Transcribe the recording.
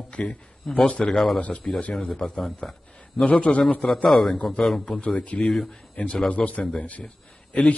Que postergaba las aspiraciones departamentales. Nosotros hemos tratado de encontrar un punto de equilibrio entre las dos tendencias.